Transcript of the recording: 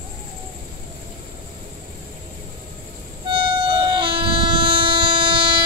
(no speech)